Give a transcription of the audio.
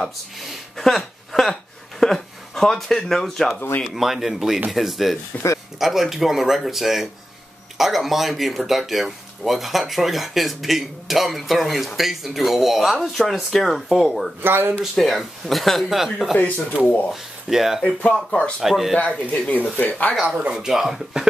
Haunted nose jobs. Only mine didn't bleed, his did. I'd like to go on the record saying, I got mine being productive, while Troy got his being dumb and throwing his face into a wall. I was trying to scare him forward. I understand. So you threw your face into a wall. Yeah. A prop car sprung back and hit me in the face. I got hurt on the job.